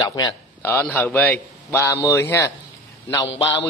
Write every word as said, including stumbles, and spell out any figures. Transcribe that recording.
Đọc nha. Đó, en bê ba mươi ha, nòng ba mươi.